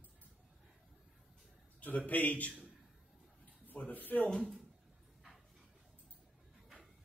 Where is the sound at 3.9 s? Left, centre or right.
Left.